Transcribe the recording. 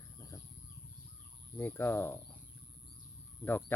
นะครับ นี่ก็ ดอก